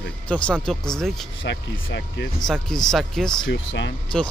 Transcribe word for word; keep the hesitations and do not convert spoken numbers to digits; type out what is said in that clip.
To'qson to'qqizlik. Sakkiz sakkiz. Sakkiz sakkiz. To'qson.